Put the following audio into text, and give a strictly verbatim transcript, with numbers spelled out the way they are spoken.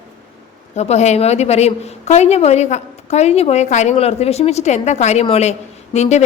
അപ്പോൾ ഹേമാവതി പറയും, കഴിഞ്ഞ പോയ കഴിഞ്ഞു പോയ കാര്യങ്ങളോർത്ത് വിഷമിച്ചിട്ട് എന്താ കാര്യം മോളെ? നിന്റെ.